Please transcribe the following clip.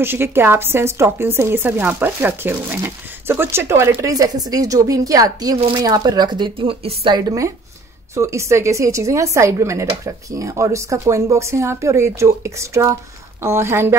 खुशी के कैप्स हैं, स्टॉकिंग्स हैं, ये सब यहाँ पर रखे हुए हैं। सो कुछ टॉयलेटरीज, एक्सेसरीज जो भी इनकी आती है वो मैं यहाँ पर रख देती हूँ इस साइड में। सो इस तरीके से ये चीज़ें यहाँ साइड में मैंने रख रखी हैं। और उसका कॉइन बॉक्स है यहाँ पे, और ये जो एक्स्ट्रा हैंड।